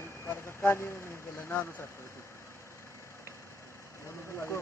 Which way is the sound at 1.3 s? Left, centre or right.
Left.